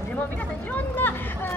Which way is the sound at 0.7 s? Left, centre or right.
Left.